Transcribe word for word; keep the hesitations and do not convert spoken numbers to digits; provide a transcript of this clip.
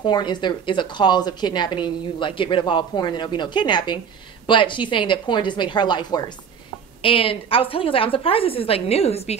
Porn is the is a cause of kidnapping, and you like get rid of all porn, then there'll be no kidnapping. But she's saying that porn just made her life worse. And I was telling her, I was like, I'm surprised this is like news because.